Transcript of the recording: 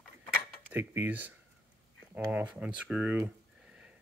Take these off, unscrew.